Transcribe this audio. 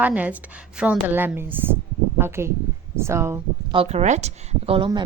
Harnessed from the lemons. Okay, so all correct. အကုန်လုံးမှန်။